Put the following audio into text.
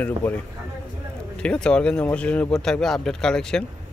উপরে, ঠিক আছে? অর্গানজা মসলিনের উপর থাকবে আপডেট কালেকশন।